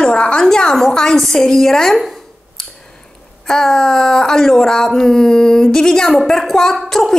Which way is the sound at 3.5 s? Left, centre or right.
Centre.